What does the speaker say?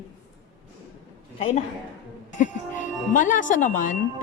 Kain na. Malasa naman.